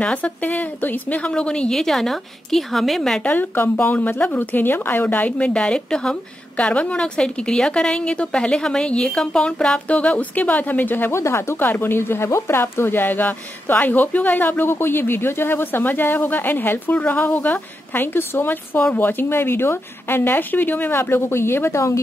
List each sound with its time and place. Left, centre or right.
0.0 s a woman's voice: left
1.7 s a woman's voice: centre
3.3 s speech: left
5.0 s a woman's voice: left
9.8 s a woman's voice: left
11.1 s speech: left